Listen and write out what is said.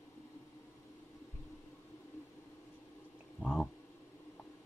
Wow.